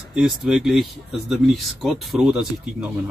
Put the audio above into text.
Ist wirklich, also da bin ich Gott froh, dass ich die genommen habe.